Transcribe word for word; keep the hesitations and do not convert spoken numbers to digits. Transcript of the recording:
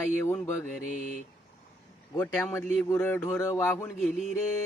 येऊन बघ रे, गोठ्यामधली गुरं ढोरं वाहून गेली रे.